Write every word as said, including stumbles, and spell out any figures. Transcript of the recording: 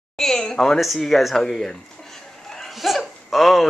I want to see you guys hug again. Oh.